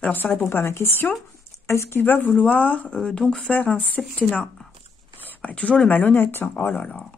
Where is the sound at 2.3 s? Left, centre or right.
Left.